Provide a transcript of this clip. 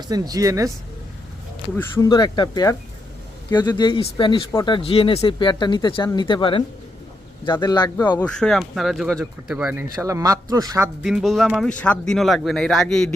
GNS, খুবই সুন্দর একটা পেয়ার। কেউ যদি এই স্প্যানিশ পটার জিএনএস এই পেয়ারটা নিতে চান, নিতে পারেন। যাদের লাগবে অবশ্যই আপনারা যোগাযোগ করতে পারেন ইনশাল্লাহ। মাত্র 7 দিন বললাম আমি, 7 দিনও লাগবে না, এর আগে এই।